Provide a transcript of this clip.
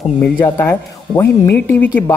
मिल जाता है। वहीं मी टीवी की।